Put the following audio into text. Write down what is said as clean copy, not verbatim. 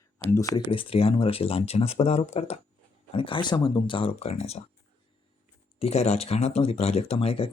आणि दुसरीकडे स्त्रियांवर असे लांछनास्पद आरोप करता. आणि काय संबंध तुमचा आरोप करण्याचा? ती काय राजकारणात नव्हती, प्राजक्ता माळी काय.